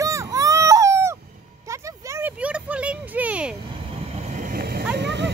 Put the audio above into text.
Oh! That's a very beautiful engine. I never.